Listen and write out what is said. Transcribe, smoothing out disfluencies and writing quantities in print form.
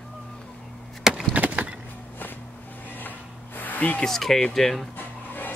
Beak is caved in.